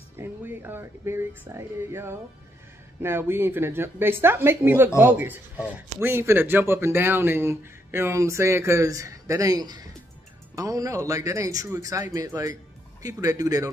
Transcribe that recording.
And we are very excited, y'all. Now, we ain't finna jump. They stop making me look bogus. Oh. We ain't finna jump up and down and, you know what I'm saying? Because that ain't, I don't know. Like, that ain't true excitement. Like, people that do that don't.